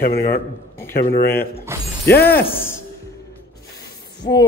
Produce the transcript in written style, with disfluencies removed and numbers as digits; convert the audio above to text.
Kevin Durant. Yes!